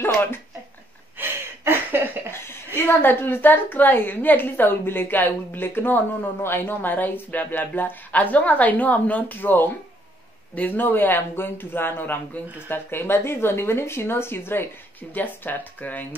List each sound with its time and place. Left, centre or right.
0.0 s a sound: left
1.1 s gasp: right
2.3 s a woman's voice: left